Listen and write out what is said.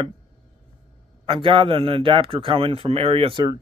I've got an adapter coming from Area 13.